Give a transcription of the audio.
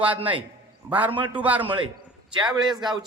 वाद नाही, भारमळ टू भारमळ आहे. ज्या वेळेस गावची.